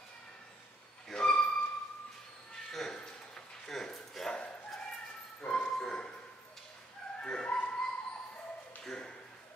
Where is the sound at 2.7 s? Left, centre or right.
Centre.